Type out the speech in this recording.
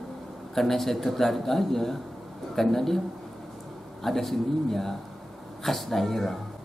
Karena saya tertarik aja, karena dia ada seninya khas daerah.